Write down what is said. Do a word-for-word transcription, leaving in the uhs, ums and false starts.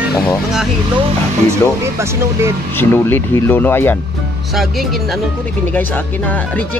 Oho. Mga hilo, Hilo. Sinulid, ba sinulid. Sinulid, hilo, no, ayan. Saging, gin, ano ko, ibinigay sa akin na reject.